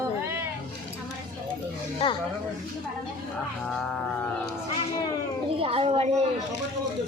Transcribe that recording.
এদিকে আরো বাড়ি।